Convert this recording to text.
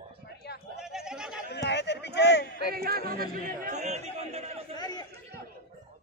तेरे पीछे।